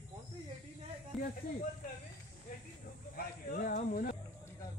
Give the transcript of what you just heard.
মনে।